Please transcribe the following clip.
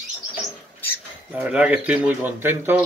La verdad que estoy muy contento.